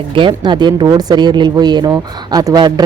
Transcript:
ಅದೇನು ರೋಡ್ ಸರಿ ಇರಲಿಲ್ವೋ ಏನೋ ಅಥವಾ.